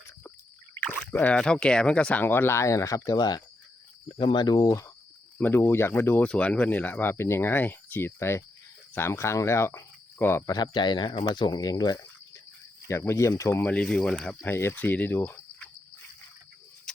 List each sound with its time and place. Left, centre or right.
0.3 s a sound: left
1.1 s speech: centre
2.2 s speech: left
3.2 s speech: left
5.4 s speech: left
6.2 s speech: centre; by 10.5 s left
10.5 s speech: left
12.9 s speech: left
13.9 s speech: centre
14.4 s speech: left